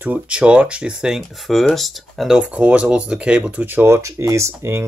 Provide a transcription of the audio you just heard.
to charge this thing first. And of course also the cable to charge is